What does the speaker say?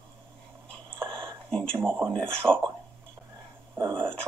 اینکه ما می‌خوایم افشا کنیم. چون.